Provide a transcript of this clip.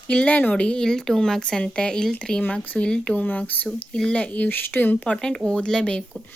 ಇಲ್ಲೇ ನೋಡಿ, ಇಲ್ಲಿ 2 ಮಾರ್ಕ್ಸ್ ಅಂತೆ, ಇಲ್ಲಿ 3 ಮಾರ್ಕ್ಸು, ಇಲ್ಲಿ 2 ಮಾರ್ಕ್ಸು, ಇಲ್ಲೇ ಇಷ್ಟು ಇಂಪಾರ್ಟೆಂಟ್, ಓದಲೇಬೇಕು.